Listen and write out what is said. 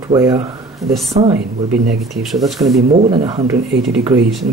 where the sine will be negative, so that's going to be more than 180 degrees. And